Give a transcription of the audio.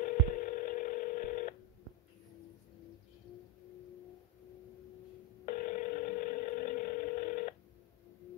(no speech)